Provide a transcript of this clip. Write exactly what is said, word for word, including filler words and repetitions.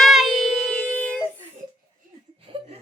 Guys.